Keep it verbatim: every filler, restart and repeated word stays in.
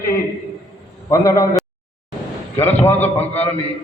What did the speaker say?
వందనాలు. ఘన స్వాగతం పలకాలని.